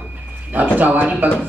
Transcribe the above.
Na tutawalipa.